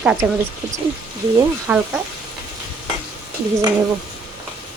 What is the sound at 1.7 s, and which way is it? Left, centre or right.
Speech, centre.